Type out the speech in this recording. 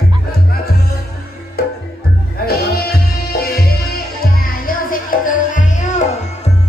Iya, ayo sing kidul ayo.